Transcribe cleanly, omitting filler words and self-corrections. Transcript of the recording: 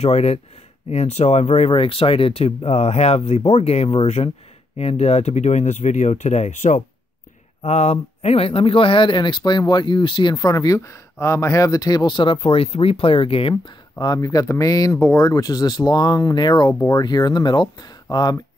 Enjoyed it. And so I'm very, very excited to have the board game version and to be doing this video today. So anyway, let me go ahead and explain what you see in front of you. I have the table set up for a three-player game. You've got the main board, which is this long, narrow board here in the middle.